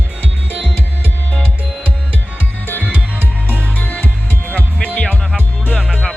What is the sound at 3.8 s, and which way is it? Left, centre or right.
Music, left.